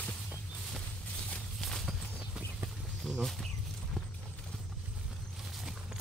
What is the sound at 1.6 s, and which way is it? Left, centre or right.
Horse, centre.